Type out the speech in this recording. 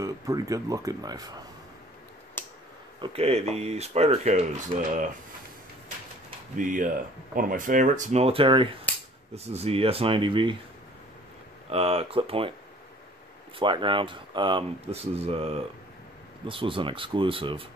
Pretty good looking knife. Okay, the Spyderco's, one of my favorites, military. This is the S90V clip point, flat ground. This was an exclusive.